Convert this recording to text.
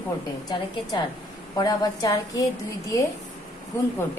করবে, 4 একে 4, পরে আবার 4কে 2 দিয়ে গুণ করবে।